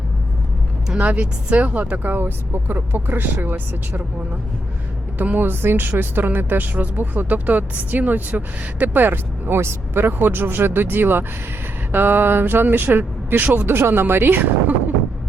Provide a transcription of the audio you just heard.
Навіть цегла така ось покришилася червона. І тому з іншої сторони теж розбухло. Тобто от стіну цю. Тепер ось переходжу вже до діла. Жан-Мішель пішов до Жана Марі.